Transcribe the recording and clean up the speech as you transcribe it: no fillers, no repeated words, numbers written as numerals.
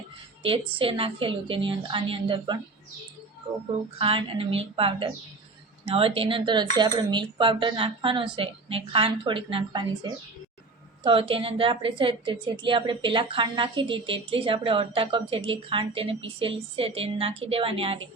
તે જ છે નાખેલું તેની અંદર. આની અંદર પણ ટોપરું, ખાંડ અને મિલ્ક પાવડર. હવે તેની અંદર હજી આપણે મિલ્ક પાવડર નાખવાનો છે ને ખાંડ થોડીક નાખવાની છે. તો તેની અંદર આપણે છે તે જેટલી આપણે પહેલાં ખાંડ નાખી હતી તેટલી જ આપણે અડધા કપ જેટલી ખાંડ તેને પીસેલી છે તેને નાખી દેવાની આ રીતે.